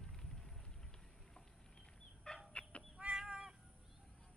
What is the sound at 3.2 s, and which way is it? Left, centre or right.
Cat, right.